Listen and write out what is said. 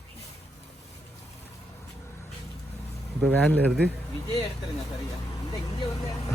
இப்போ வேனில் இருந்து விஜய் எடுத்துருங்க சரியா. இந்த இங்கே வந்து.